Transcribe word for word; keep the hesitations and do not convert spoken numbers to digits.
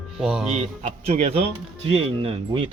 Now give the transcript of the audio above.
와. 이 앞쪽에서 뒤에 있는 모니터.